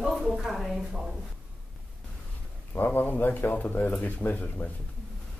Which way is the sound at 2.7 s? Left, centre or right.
Left.